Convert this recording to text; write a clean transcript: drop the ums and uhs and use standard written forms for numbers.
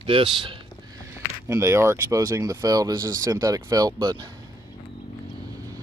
This, and they are exposing the felt. This is synthetic felt, but